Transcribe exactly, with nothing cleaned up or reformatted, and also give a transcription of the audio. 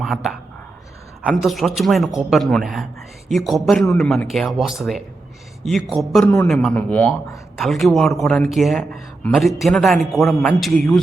మాట. అంత స్వచ్ఛమైన కొబ్బరి నూనె ఈ కొబ్బరి నుండి మనకి వస్తుంది. ఈ కొబ్బరి నూనె మనము తలకి వాడుకోవడానికి, మరి తినడానికి కూడా మంచిగా యూజ్.